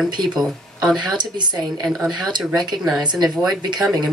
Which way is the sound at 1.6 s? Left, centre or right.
Centre.